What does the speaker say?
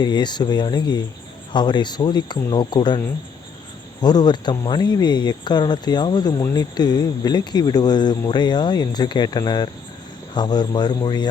இயேசுவை அணுகி அவரை சோதிக்கும் நோக்குடன், ஒருவர் தம் மனைவியை எக்காரணத்தையாவது முன்னிட்டு விலக்கி விடுவது முறையா என்று கேட்டனர். அவர் மறுமொழியாக.